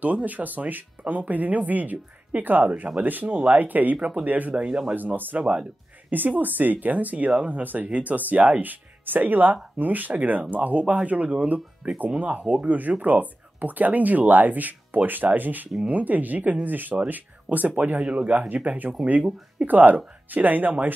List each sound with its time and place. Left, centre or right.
0.0 s speech: right
4.6 s speech: right
4.9 s speech: right